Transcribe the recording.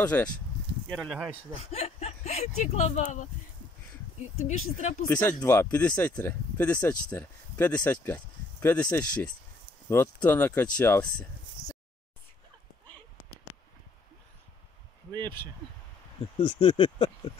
Продовжуєш? Іра, лягай сюди. Тікла баба. І тобі щось треба пускати. 52, 53, 54, 55, 56. От то накачався. Ліпше.